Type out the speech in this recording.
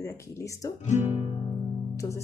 De aquí, ¿listo? Entonces.